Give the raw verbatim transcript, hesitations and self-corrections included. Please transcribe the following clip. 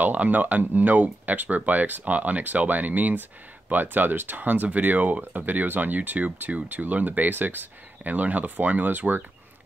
I'm no, I'm no expert by ex, uh, on Excel by any means, but uh, there's tons of video uh, videos on YouTube to, to learn the basics and learn how the formulas work.